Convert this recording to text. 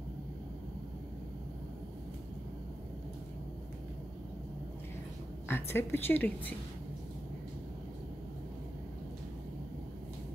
А це печериці.